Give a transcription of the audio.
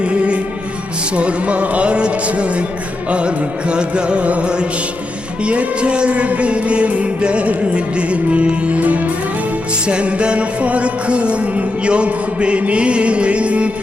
Sorma artık arkadaş, yeter benim derdimi. Senden farkım yok benim.